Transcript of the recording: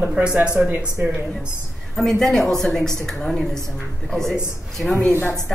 The process or the experience. Yes. I mean, then it also links to colonialism, because it's, do you know what I mean? That's